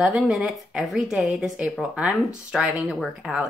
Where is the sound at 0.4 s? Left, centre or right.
Centre.